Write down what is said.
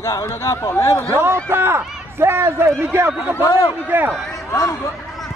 Vai jogar, Paulo. Leva, leva. Volta! César, Miguel, fica falando, Miguel. Lá no gol.